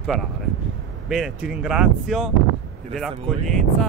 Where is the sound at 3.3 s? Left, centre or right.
Centre.